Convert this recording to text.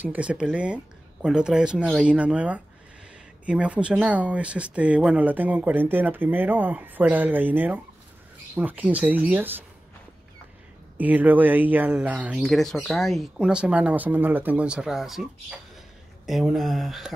Sin que se peleen cuando traes una gallina nueva. Y me ha funcionado. Es bueno, la tengo en cuarentena primero, fuera del gallinero, unos 15 días. Y luego de ahí ya la ingreso acá y una semana más o menos la tengo encerrada así, en una